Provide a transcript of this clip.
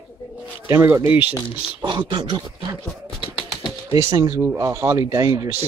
Then we got these things. Oh, don't drop it, don't drop it. These things are highly dangerous.